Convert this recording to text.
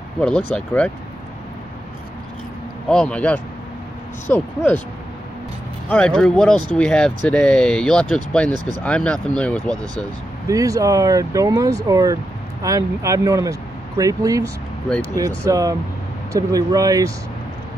What it looks like, correct? Oh my gosh, so crisp. All right, Drew, what else do we have today? You'll have to explain this because I'm not familiar with what this is. These are dolmas, or I've known them as grape leaves. Grape leaves. It's typically rice,